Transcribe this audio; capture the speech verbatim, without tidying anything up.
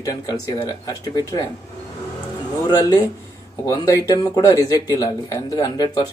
Return ಕಳಿಸಿದ್ದಾರೆ. ಅಷ್ಟು ಬಿಟ್ಟರೆ ನೂರಲ್ಲಿ ಒಂದು ಐಟಮ್ ಕೂಡ ರಿಜೆಕ್ಟ್ ಇಲ್ಲ ಅಲ್ಲಿ, ಅಂದರೆ ಹಂಡ್ರೆಡ್ ಪರ್ಸೆಂಟ್.